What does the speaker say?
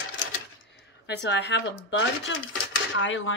Alright, so I have a bunch of eyeliner.